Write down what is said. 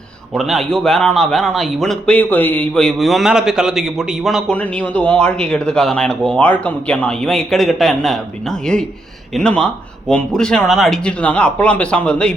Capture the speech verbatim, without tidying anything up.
உடனே ஐயோ வேணாண்ணா வேணாண்ணா, இவனுக்கு போய் இவ- இவன் மேலே போய் கல்லை தூக்கி போட்டு இவனை கொண்டு நீ வந்து உன் வாழ்க்கைக்கு எடுத்துக்காதண்ணா, எனக்கு உன் வாழ்க்கை முக்கியம்ண்ணா, இவன் எக்கேடு கெட்டா என்ன அப்படின்னா, ஏய் என்னம்மா உன் புருஷன் வேணானா அடிச்சிட்டு இருந்தாங்க அப்போல்லாம் பேசாமல் இருந்தா.